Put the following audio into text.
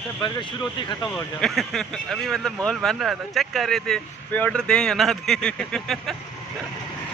Burger शुरू होते ही खत्म हो गया। अभी मतलब माहौल बन रहा था, चेक कर रहे थे कोई ऑर्डर दें या ना दें।